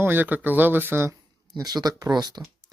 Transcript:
Ну, як оказалося, не все так просто.